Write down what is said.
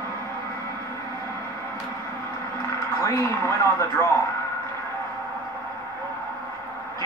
Clean win on the draw.